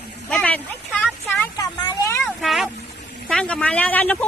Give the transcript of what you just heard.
บ๊ายบาย ครับช้างกลับมาแล้ว ครับ ช้างกลับมาแล้วแล้วน้ำพุ